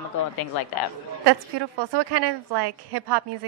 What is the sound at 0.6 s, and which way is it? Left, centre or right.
Speech, left.